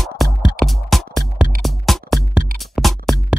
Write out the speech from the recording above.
(no speech)